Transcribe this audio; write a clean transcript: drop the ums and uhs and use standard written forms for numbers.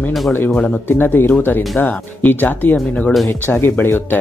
ಮೀನುಗಳು ಇವುಗಳನ್ನು ತಿನ್ನದೇ ಇರುವುದರಿಂದ ಈ ಜಾತಿಯ ಮೀನುಗಳು ಹೆಚ್ಚಾಗಿ ಬೆಳೆಯುತ್ತೆ.